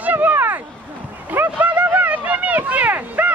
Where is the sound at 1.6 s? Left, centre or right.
Right.